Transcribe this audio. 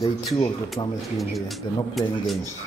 Day two of the plumbers being here. They're not playing games.